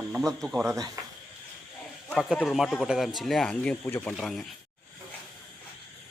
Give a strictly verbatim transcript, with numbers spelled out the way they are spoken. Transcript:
நம்மளும் தூக்கம் வராத. பக்கத்தில் ஒரு மாட்டு கொட்டகை இருந்துச்சு இல்லையா, அங்கேயும் பூஜை பண்ணுறாங்க.